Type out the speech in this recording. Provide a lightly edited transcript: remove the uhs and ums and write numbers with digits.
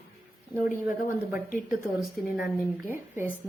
ನೋಡಿ, ಇವಾಗ ಒಂದು ಬಟ್ಟಿಟ್ಟು ತೋರಿಸ್ತೀನಿ ನಾನು ನಿಮಗೆ ಫೇಸ್ನ.